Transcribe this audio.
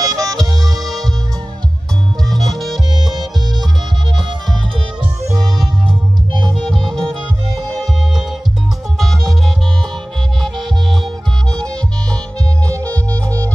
(no speech)